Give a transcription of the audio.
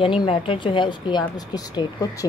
यानी मैटर जो है उसकी आप उसकी स्टेट को चेंज।